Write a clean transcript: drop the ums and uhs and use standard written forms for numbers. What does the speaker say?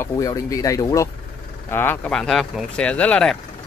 Phù hiệu định vị đầy đủ luôn. Đó, các bạn thấy không? Một xe rất là đẹp.